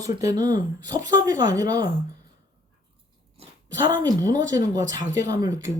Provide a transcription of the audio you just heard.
때는 섭섭이가 아니라 사람이 무너지는 거야. 자괴감을 느끼고.